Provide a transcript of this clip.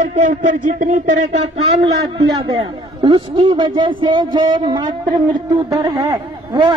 के ऊपर जितनी तरह का काम लाद दिया गया, उसकी वजह से जो मातृ मृत्यु दर है वो।